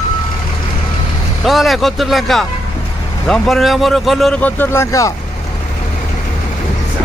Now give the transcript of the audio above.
రాలే కొత్తూరు లంక, గంపన వేమూరు, కొల్లూరు, కొత్తూరు లంక.